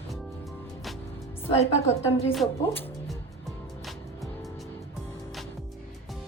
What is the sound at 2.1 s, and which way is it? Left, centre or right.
Speech, centre.